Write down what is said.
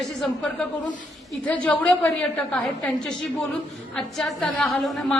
संपर्क करून इथे जेवढे पर्यटक आहेत त्यांच्याशी बोलून आजच्याच त्याला हलवण्या.